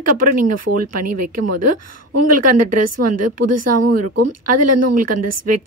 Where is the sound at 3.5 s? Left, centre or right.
Right.